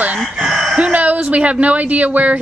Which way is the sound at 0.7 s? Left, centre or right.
Right.